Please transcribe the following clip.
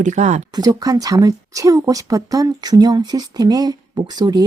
부족한 잠을 채우고 싶었던 균형 시스템의 목소리.